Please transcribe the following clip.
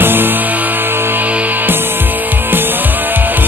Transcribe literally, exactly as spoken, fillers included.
(no speech)